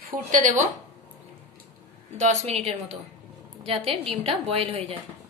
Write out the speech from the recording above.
ফুটতে দেব 10 মিনিটের মতো, যাতে ডিমটা বয়েল হয়ে যায়।